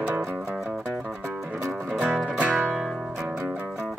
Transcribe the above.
(no speech)